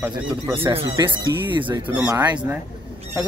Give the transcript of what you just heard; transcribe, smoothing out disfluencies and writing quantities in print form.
Fazer todo o processo de pesquisa e tudo mais, né? Mas